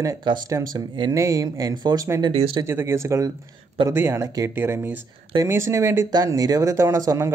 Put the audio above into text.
കസ്റ്റംസും NIAയും എൻഫോഴ്സ്മെന്റും register ചെയ്ത കേസുകളിൽ പ്രതിയാണ് KT Rameez. റമീസിന് വേണ്ടി താൻ നിരവധി തവണ സ്വർണം.